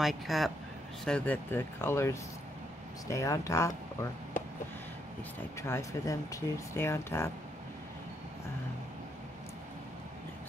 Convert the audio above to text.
My cup so that the colors stay on top, or at least I try for them to stay on top.